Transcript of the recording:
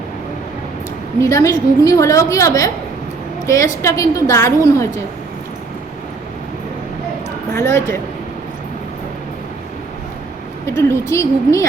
নিরামিষ ঘুগনি হলেও কি হবে, টেস্টটা কিন্তু দারুণ হয়েছে, ভালো হয়েছে। একটু লুচি ঘুগনি।